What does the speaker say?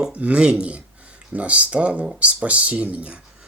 Нині настало спасіння.